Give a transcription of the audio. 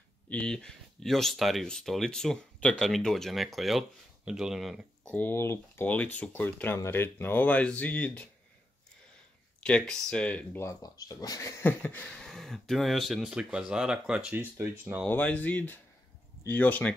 I još stariju stolicu, to je kad mi dođe neko, jel? Dole imam kolu, policu koju trebam narediti na ovaj zid, kekse, bla bla, šta god. Tu imam još jednu sliku Azara koja će isto ići na ovaj zid i još neke.